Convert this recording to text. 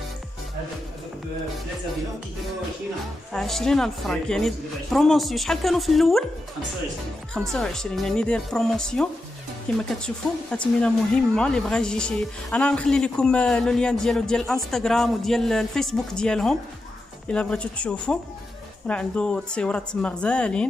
هذوك ثلاثة بهم كيديروا 20,000. 20,000 فرانك، يعني promotion. شحال كانوا في الأول؟ 25. 25، يعني داير promotion كما كتشوفوا، اثمنه مهمة. اللي بغى يجي شي، أنا غنخلي لكم le lien ديالو ديال الانستغرام وديال الفيسبوك ديالهم الا بغيتو تشوفوا، راه عنده تصويرات تما غزالين.